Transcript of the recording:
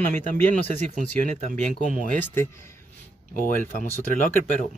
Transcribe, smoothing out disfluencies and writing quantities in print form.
A mí también, no sé si funcione tan bien como este o el famoso TreeLocker, pero